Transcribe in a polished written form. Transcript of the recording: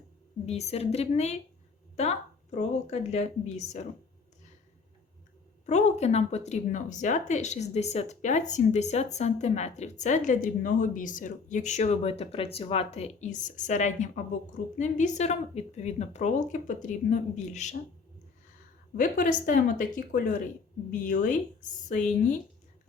бісер дрібний та проволока для бісеру. Проволоки нам потрібно взяти 65-70 см, це для дрібного бісеру. Якщо ви будете працювати із середнім або крупним бісером, відповідно, проволоки потрібно більше. Використаємо такі кольори: білий, синій,